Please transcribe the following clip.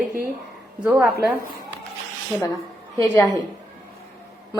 की जो आपलं हे बघा, हे जे आहे.